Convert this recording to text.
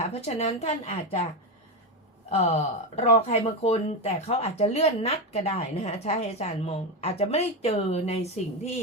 เพราะฉะนั้นท่านอาจจะ รอใครบางคนแต่เขาอาจจะเลื่อนนัดก็ได้นะคะถ้าให้อาจารย์มองอาจจะไม่ได้เจอในสิ่งที่